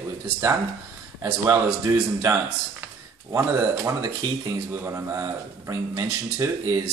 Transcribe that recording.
We've just done, as well as do's and don'ts. One of the key things we want to bring mention to is